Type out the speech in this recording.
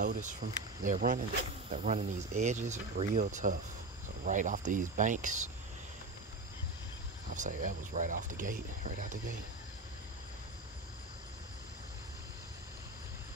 Notice from they're running these edges real tough. So right off these banks, I'll say that was right off the gate, right out the gate.